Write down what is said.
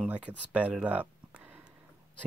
Like it sped it up.